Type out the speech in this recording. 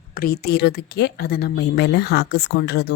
ಪ್ರೀತಿ ಇರೋದಕ್ಕೆ ಅದನ್ನು ಮೈ ಮೇಲೆ ಹಾಕಿಸ್ಕೊಂಡಿರೋದು.